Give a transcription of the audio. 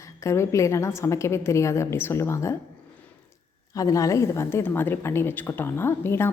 கருவேப்பிலை இல்லைன்னா சமைக்கவே தெரியாது அப்படி சொல்லுவாங்க. அதனால் இது வந்து இது மாதிரி பண்ணி வச்சுக்கிட்டோன்னா வீணாக.